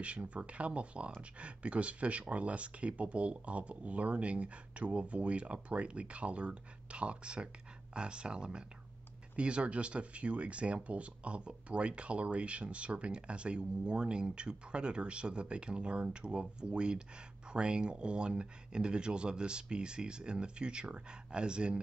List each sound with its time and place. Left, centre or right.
0.0 s speech: right